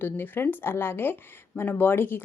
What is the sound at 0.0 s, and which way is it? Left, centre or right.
A woman's voice, left.